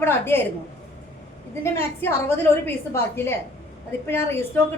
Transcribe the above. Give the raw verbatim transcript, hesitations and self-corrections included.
ഇവിടെ അടിയായിരുന്നു. ഇതിന്റെ മാക്സി അറുപതിൽ ഒരു പീസ് ബാക്കിയില്ലേ? അതിപ്പോൾ ഞാൻ റീസ്റ്റോക്ക്.